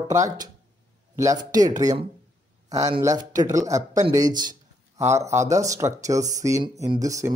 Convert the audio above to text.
Tract, left atrium and left atrial appendage are other structures seen in this image.